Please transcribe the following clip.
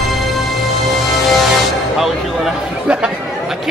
How are we feeling after that?